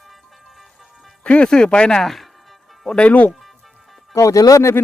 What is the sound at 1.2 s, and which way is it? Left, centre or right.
Music, left.